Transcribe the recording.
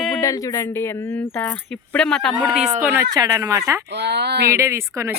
బుడ్డలు చూడండి ఎంత. ఇప్పుడే మా తమ్ముడు తీసుకొని వచ్చాడు అనమాట. వీడే తీసుకొని.